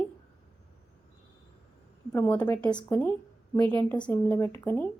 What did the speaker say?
ఇప్పుడు మూత పెట్టేసుకుని మీడియం టు సిమ్లో పెట్టుకుని.